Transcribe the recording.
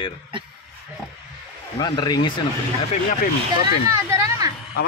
Memang deringis ya. Pim, ya Pim, Pim. Darana, Mas.